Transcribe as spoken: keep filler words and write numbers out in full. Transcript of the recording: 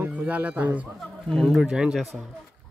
రెండు జాయిన్ చేస్తాను.